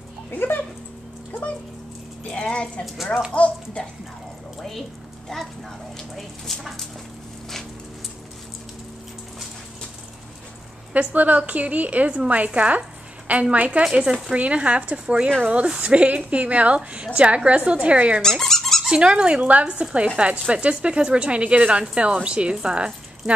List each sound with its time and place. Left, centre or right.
0.3 s speech: left
2.3 s a sound: left
3.3 s speech: centre
4.6 s speech: centre
5.9 s speech: centre
10.9 s speech: right
18.2 s squeak: centre
18.9 s speech: centre